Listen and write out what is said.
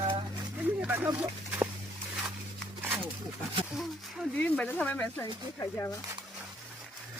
Ndi mba thamai mai sa ki kha ja ba.